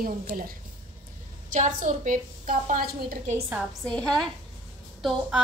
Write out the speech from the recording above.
Colour 400 रुपये का 5 metre के हिसाब से है। तो।